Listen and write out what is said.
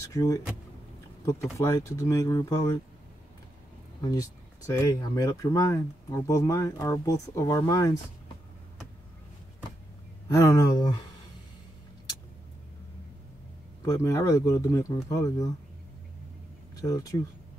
Screw it. Book the flight to Dominican Republic. And just say, hey, I made up your mind. Or both of our minds. I don't know though. But man, I'd rather go to Dominican Republic though. Tell the truth.